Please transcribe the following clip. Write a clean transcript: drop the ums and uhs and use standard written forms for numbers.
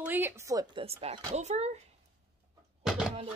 Flip this back over, holding onto